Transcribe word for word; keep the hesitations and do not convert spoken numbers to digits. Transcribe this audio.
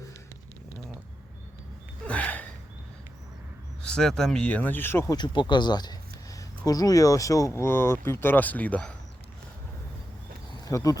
Все там є. Значить, що хочу показати. Хожу я ось в півтора сліда. Отут.